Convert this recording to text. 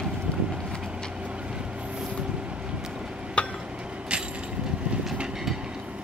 (no speech)